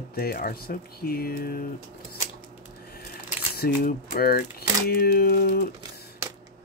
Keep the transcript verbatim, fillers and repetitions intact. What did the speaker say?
They are so cute. Super cute.